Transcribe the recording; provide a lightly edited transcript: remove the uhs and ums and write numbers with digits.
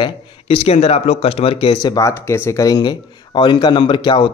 इसके अंदर आप लोग कस्टमर केयर से बात कैसे करेंगे और इनका नंबर क्या होता।